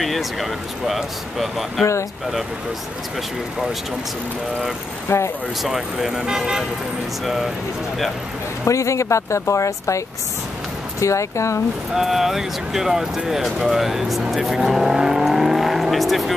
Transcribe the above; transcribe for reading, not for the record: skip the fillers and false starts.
3 years ago it was worse, but like now Really? It's better because especially with Boris Johnson, pro cycling and everything, he's yeah. What do you think about the Boris bikes? Do you like them? I think it's a good idea, but it's difficult. It's difficult.